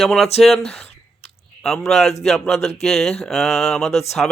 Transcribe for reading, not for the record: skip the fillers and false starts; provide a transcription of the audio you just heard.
কেমন আছেন? আমরা আজকে আপনাদেরকে আমাদের সাব।